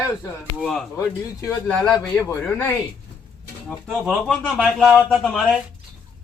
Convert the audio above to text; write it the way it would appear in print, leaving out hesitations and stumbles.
આવ્યો છે. હવે ડ્યુ થયો તો લાલાભાઈએ ભર્યો નહીં. હપ્તો ભરો પણ તમે બાઇક લાવ્યા હતા તમારે.